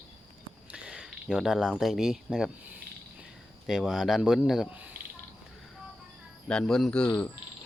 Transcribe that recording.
ยอดด้านล่างแตกดีนะครับ แต่ว่าด้านบนนะครับ ด้านบนคือ